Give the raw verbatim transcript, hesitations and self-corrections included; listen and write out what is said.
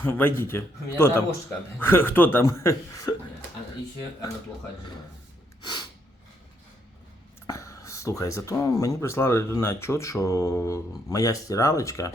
Войдите. У меня Хто там? Дорожка. Хто там? А еще она плохо отжимается. Слухай, зато мені прислали людина отчет, що моя стиралочка.